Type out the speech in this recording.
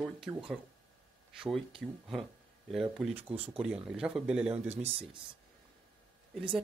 Choi Kyoo-han. Choi Kyoo-han. Ele era político sul-coreano. Ele já foi beleléu em 2006. Eles é